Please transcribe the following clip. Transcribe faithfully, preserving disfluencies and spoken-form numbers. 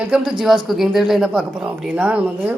Welcome to Jeeva's cooking. இந்த வீட்டில் என்ன பார்க்க போகிறோம் அப்படின்னா, நம்ம வந்து